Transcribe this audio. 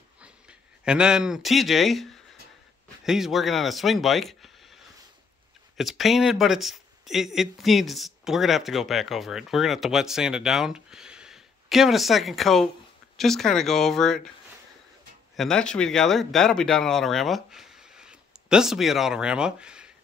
And then TJ, he's working on a swing bike. It's painted, but it needs, we're going to have to go back over it. We're going to have to wet sand it down. Give it a second coat. Just kind of go over it. And that should be together. That'll be done at Autorama. This will be at Autorama.